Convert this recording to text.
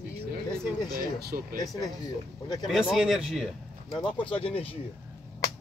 Pensa em energia. Pensa em energia. Onde é que é Pensa em energia. Menor quantidade de energia.